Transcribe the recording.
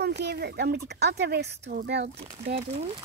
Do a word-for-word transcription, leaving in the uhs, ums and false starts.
Omgeven, dan moet ik altijd weer stro bij doen.